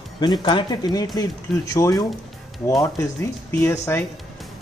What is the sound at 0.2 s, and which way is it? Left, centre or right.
Speech, centre.